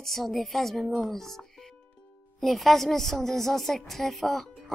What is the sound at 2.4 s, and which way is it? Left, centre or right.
A woman's voice, centre.